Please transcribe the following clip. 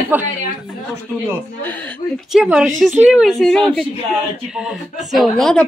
Тема счастливый Серега. Все, надо.